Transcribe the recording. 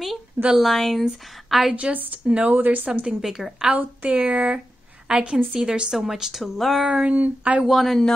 The lines, I just know there's something bigger out there. I can see there's so much to learn. I want to know.